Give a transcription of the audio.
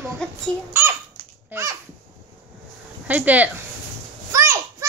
F. Hei teh. Five.